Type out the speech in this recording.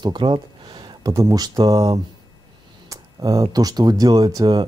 Сто крат, потому что то, что вы делаете.